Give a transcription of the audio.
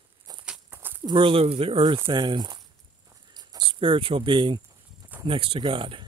Ruler of the earth and spiritual being next to God.